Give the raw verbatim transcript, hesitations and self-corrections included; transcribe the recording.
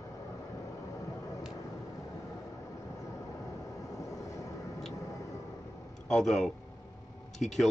Although he killed.